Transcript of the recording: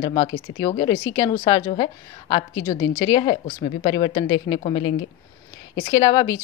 चंद्रमा की स्थिति होगी और इसी के अनुसार जो है आपकी जो दिनचर्या है उसमें भी परिवर्तन देखने को मिलेंगे। इसके अलावा बीच